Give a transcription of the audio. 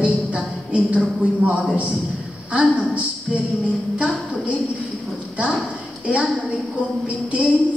Entro cui muoversi, hanno sperimentato le difficoltà e hanno le competenze.